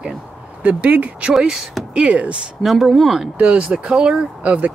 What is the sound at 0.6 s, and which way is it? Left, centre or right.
Speech, right.